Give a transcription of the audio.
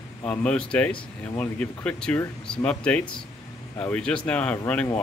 on most days, and I wanted to give a quick tour, some updates. We just now have running water.